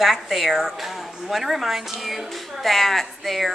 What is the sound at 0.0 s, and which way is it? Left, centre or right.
A woman's voice, centre.